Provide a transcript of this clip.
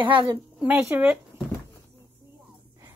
How to measure it.